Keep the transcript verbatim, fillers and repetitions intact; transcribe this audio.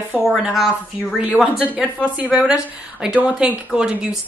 Four and a half if you really wanted to get fussy about it. I don't think Golden Goose